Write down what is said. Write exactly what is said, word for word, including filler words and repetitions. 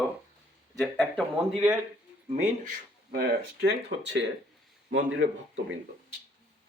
যে একটা মন্দিরের মেইন স্ট্রেংথ হচ্ছে মন্দিরের ভক্তবৃন্দ।